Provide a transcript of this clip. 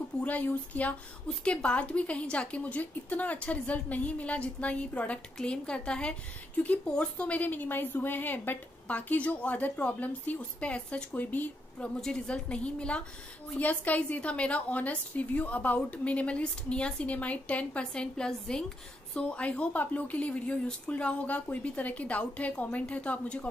पूरा यूज़ किया, उसके बाद भी कहीं जाके मुझे इतना अच्छा रिजल्ट नहीं मिला जितना ये प्रोडक्ट क्लेम करता है, क्योंकि पोर्स तो मेरे मिनिमाइज हुए हैं बट बाकी जो अदर प्रॉब्लम्स थी उस पर एज सच कोई भी मुझे रिजल्ट नहीं मिला। तो यस गाइज, ये था मेरा honest review about Minimalist niacinamide 10% plus zinc. So I hope आप लोगों के लिए वीडियो यूजफुल रहा होगा। कोई भी तरह के डाउट है, कमेंट है तो आप मुझे।